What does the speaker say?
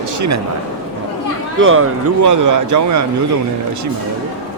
ရှိနိုင်ပါတယ်သူကလူဘဝဆိုတာအကြောင်းအရာမျိုးစုံနဲ့တော့ရှိမှာပဲလေ။